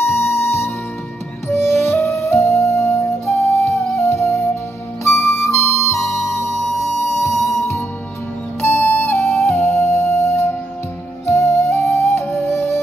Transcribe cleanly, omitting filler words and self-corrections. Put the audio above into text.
(no speech)